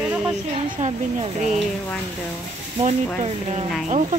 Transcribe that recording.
Pero kasi ang sabi niya lang, 3, 1 daw. Monitor lang. 139. Oh,